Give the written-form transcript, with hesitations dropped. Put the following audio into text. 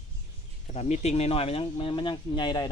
ขนาดมีติ่งน้อยๆมันยังใหญ่ได้